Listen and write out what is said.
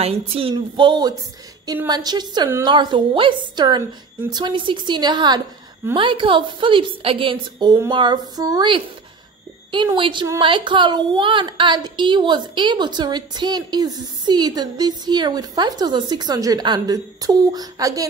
19 votes. In Manchester North Western in 2016, they had Michael Phillips against Omar Frith, in which Michael won and he was able to retain his seat this year with 5,602 against